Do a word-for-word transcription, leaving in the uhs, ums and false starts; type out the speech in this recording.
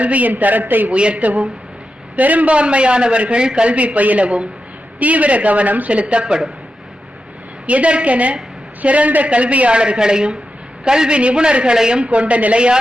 கல்வியின் தரத்தை உயர்த்தவும் பெரும்பான்மையானவர்கள் கல்வி பயிலவும் தீவிர கவனம் செலுத்தப்படும். இதற்கென சிறந்த கல்வியாளர்களையும் கல்வி நிபுணர்களையும் கொண்ட நிலையான.